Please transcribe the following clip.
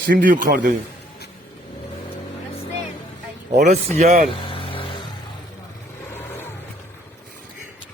Şimdi yukarıdayım. Orası değil. Ay, Orası yer.